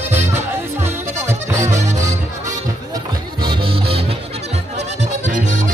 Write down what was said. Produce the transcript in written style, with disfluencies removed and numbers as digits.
Alles Gute.